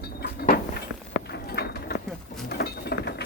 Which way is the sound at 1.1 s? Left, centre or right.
Left.